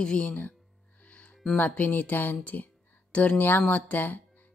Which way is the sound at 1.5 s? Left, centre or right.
Left.